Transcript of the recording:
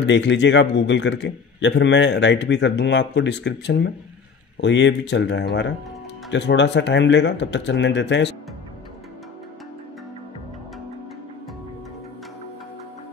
देख लीजिएगा आप गूगल करके, या फिर मैं राइट भी कर दूंगा आपको डिस्क्रिप्शन में। और ये भी चल रहा है हमारा, तो थोड़ा सा टाइम लेगा, तब तक चलने देते हैं।